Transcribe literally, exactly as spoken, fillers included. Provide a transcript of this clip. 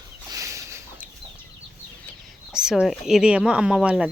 So ఇది ఏమో అమ్మ వాళ్ళది.